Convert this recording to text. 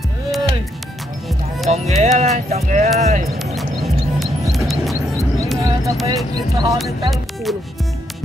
Ơi, chồng ghế đây, chồng ghế ơi. Tao phải.